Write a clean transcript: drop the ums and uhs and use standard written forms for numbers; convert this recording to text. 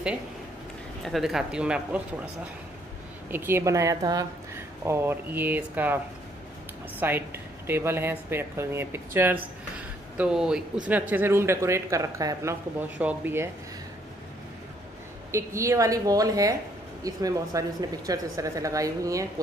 ऐसा दिखाती हूँ मैं आपको थोड़ा सा। एक ये बनाया था और ये इसका साइड टेबल है, इस पर रखी हुई हैं पिक्चर्स। तो उसने अच्छे से रूम डेकोरेट कर रखा है अपना, उसको बहुत शौक भी है। एक ये वाली वॉल है, इसमें बहुत सारी उसने पिक्चर्स इस तरह से लगाई हुई हैं।